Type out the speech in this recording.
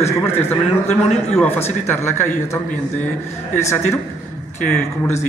Convertir también en un demonio y va a facilitar la caída también de el sátiro, que como les dije.